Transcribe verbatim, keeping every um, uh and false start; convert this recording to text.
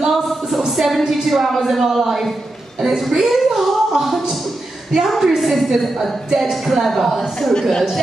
Last sort of seventy-two hours of our life, and it's really hard. The Andrews sisters are dead clever. Oh, they're so good.